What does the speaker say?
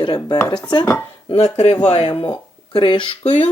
Реберця, накриваємо кришкою.